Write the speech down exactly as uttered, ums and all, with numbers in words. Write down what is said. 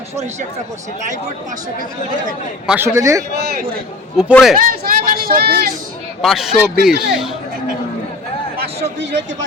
হিসাবটা করছি, live weight পাঁচশো কেজির উপরে থাকবে। পাঁচশো কেজি উপরে। পাঁচশো বিশ। পাঁচশো বিশ। পাঁচশো বিশ হইতে পারে।